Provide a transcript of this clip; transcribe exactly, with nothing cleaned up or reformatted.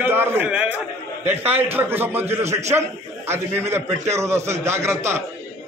దారులు డెకాయిట్లకు సంబంధించిన సెక్షన్ అది మీ మీద పెట్టే రోజు వస్తుంది, జాగ్రత్త.